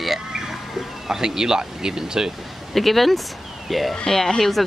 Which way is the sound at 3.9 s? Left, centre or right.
Centre.